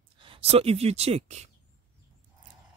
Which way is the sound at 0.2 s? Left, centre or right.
Right.